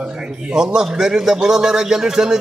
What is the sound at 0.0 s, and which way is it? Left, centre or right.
A man's voice, centre.